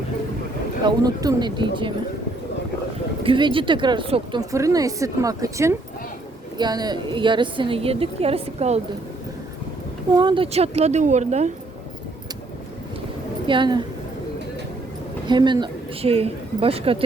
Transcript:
Ya unuttum ne diyeceğimi. Güveci tekrar soktum fırına ısıtmak için. Yani yarısını yedik, yarısı kaldı. O anda çatladı orada. Yani hemen şey başka.